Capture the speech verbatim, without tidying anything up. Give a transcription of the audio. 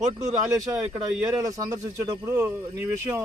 పోట్లూరు ఆలేష ఇక్కడ ఈ ఏరియాలో సందర్శించేటప్పుడు నీ విషయం.